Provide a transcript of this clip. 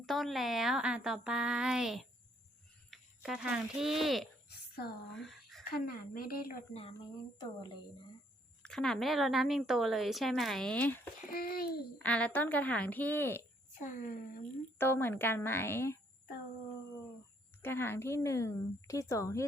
ต้นแล้ว อ่ะต่อไป กระถางที่ 2ขนาดไม่ได้รดน้ำมันยังโตเลยนะ ขนาดไม่ได้รดน้ำยังโตเลยใช่ไหม ใช่ อ่ะแล้วต้นกระถางที่ 3 โตเหมือนกันไหม โต กระถางที่1ที่2ที่